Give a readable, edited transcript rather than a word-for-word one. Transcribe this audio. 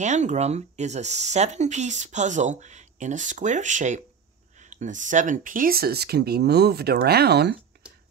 Tangram is a 7-piece puzzle in a square shape. And the 7 pieces can be moved around.